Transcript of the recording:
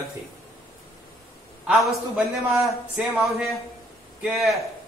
નથી. આ વસ્તુ બંનેમાં સેમ આવશે કે?